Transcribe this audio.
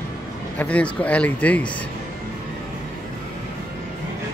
Everything's got LEDs.